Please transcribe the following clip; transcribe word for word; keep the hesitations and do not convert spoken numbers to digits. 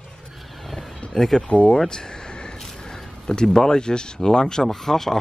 En ik heb gehoord dat die balletjes langzaam gas af.